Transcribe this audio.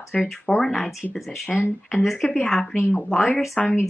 Search for an IT position, and this could be happening while you're